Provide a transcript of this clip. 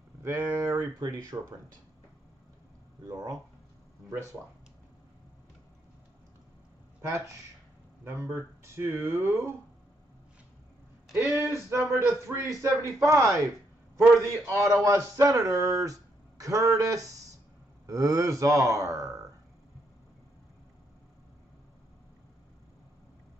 Very pretty short print. Laurent Brossoit. Patch number 2 is number to 375 for the Ottawa Senators, Curtis Lazar.